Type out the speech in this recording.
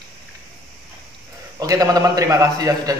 Oke teman-teman, terima kasih yang sudah.